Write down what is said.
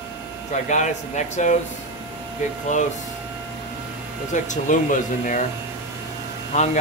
Trigonus and Exos, get close. Looks like Chilumba's in there. Hongi